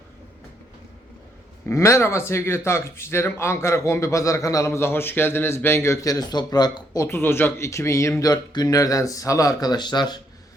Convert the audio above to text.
Merhaba sevgili takipçilerim. Ankara Kombi Pazarı kanalımıza hoş geldiniz. Ben Gökdeniz Toprak. 30 Ocak 2024 günlerden salı arkadaşlar.